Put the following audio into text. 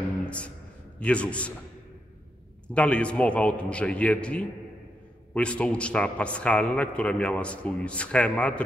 Jezusa. Dalej jest mowa o tym, że jedli, bo jest to uczta paschalna, która miała swój schemat.